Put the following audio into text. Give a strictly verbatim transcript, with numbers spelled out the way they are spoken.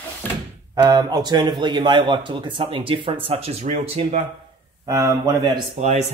Um, alternatively, you may like to look at something different, such as real timber. Um, one of our displays